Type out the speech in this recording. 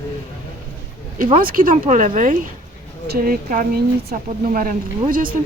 I wąski dom po lewej, czyli kamienica pod numerem 20.